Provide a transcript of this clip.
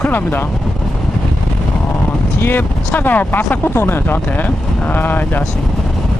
큰일 납니다. 뒤에 차가 바싹 붙어오네요, 저한테. 아, 이 자식.